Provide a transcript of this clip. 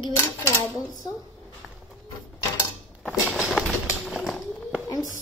Given a flag also. I'm